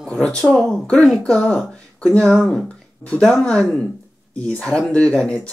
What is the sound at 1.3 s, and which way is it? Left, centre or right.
A woman's voice, centre.